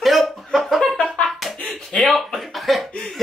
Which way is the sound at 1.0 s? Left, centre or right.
Left.